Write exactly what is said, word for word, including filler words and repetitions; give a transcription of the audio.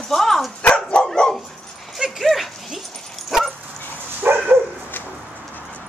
Ball. Good girl. Ready?